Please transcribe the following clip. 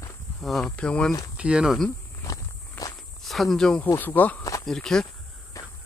병원 뒤에는 산정호수가 이렇게.